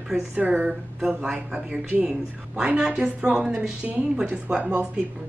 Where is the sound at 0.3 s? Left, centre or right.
Right.